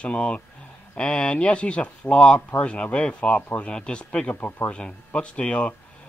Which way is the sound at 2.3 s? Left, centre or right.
Left.